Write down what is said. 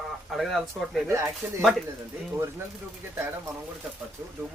అడగదలుచుకోవట్లేదు. Actually లేదండి, original కి duplicate తేడా మనం కూడా చెప్పొచ్చు.